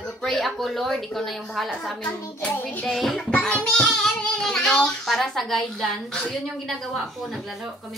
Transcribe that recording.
Pray ako, "Lord, ikaw na yung bahala sa amin everyday." At para sa guidance. So, yun yung ginagawa ko. Naglalaro kami.